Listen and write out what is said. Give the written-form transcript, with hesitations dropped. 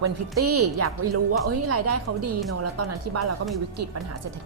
เป็นพริตตี้อยากไปรู้ว่าเอ้ยรายได้เขาดีเนอะแล้วตอนนั้นที่บ้านเราก็มีวิกฤตปัญหาเศรษฐ